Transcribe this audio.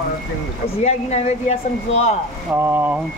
是爱囡仔欲伫遐耍沙。哦。